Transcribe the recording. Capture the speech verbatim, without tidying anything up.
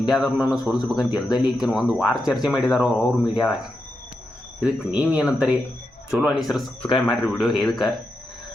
ಇಂಡಿಯಾದವ್ರನ್ನ ಸೋಲಿಸ್ಬೇಕಂತ ಎಲ್ದಲ್ಲಿ ಈಕಿನ ಒಂದು ವಾರ ಚರ್ಚೆ ಮಾಡಿದಾರೆ ಅವ್ರು ಅವ್ರ ಮೀಡಿಯಾದಾಗ. ಇದಕ್ಕೆ ನೀವು ಏನಂತೀರಿ? ಚಲೋ ಅನಿಸ್ರೆ ಸಬ್ಸ್ಕ್ರೈಬ್ ಮಾಡಿರಿ ವಿಡಿಯೋ. ಇದಕ್ಕೆ.